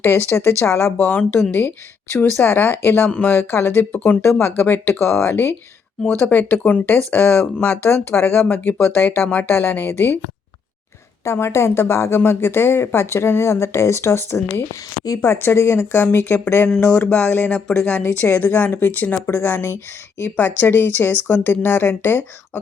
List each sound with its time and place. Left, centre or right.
0.0 s a woman's voice: left
3.1 s speech: left
3.3 s speech: left
3.9 s speech: left
4.2 s speech: left
11.2 s speech: left
15.0 s speech: left
15.3 s speech: left
16.8 s speech: left
18.0 s speech: left